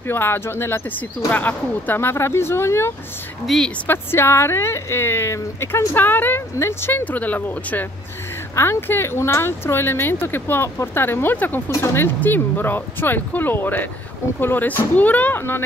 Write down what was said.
Agio nella tessitura acuta, ma avrà bisogno di spaziare e cantare nel centro della voce. Anche un altro elemento che può portare molta confusione è il timbro, cioè il colore. Un colore scuro non